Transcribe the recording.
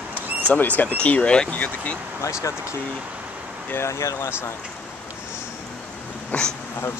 Somebody's got the key, right? Mike, you got the key? Mike's got the key. Yeah, he had it last night. I hope.